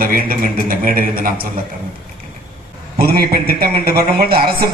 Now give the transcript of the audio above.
வேண்டும் என்று இந்த மேடையிலிருந்து நான் சொல்ல கடமைப்பட்டிருக்கின்றேன். புதுமை பெண் திட்டம் என்று வரும்பொழுது அரசு.